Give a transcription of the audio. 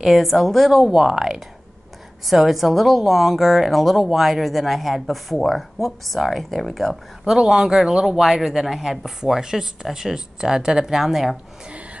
Is a little wide. So it's a little longer and a little wider than I had before. Whoops, sorry, there we go. A little longer and a little wider than I had before. I should have done it down there.